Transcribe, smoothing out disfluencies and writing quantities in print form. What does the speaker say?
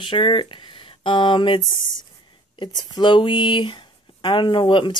Shirt. It's flowy. I don't know what material.